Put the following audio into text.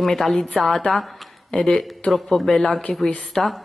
Metallizzata ed è troppo bella anche questa.